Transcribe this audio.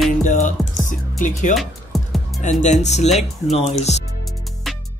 And click here and then select noise.